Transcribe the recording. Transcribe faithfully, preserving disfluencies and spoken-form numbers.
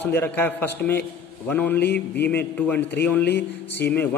दे रखा है फर्स्ट में one only, B में two and three only, C में।